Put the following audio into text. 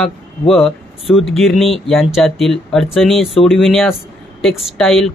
व सूतगिरणी यांच्यातील अडचणी सोडविण्यास टेक्स्टाईल.